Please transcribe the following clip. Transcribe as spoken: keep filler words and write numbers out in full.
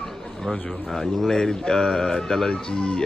Bonjour. Waaw, ñu ngi lay dalal ci.